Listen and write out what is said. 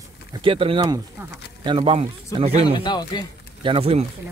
Aquí ya terminamos. Ajá. Ya nos vamos. Ya nos fuimos. Ya nos fuimos.